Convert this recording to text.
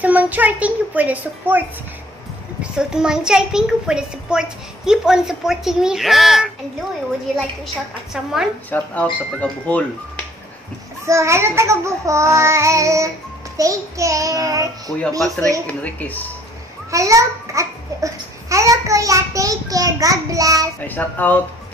So Mang Char, thank you for the support. So Mang Char, thank you for the support. Keep on supporting me, huh? And Louie, would you like to shout out someone? Shout out sa taga Bohol. So hello taga Bohol. Take care. Kuya Patrick Be safe. Enriquez. Hello, hello Kuya. Take care. God bless. Ay, shout out.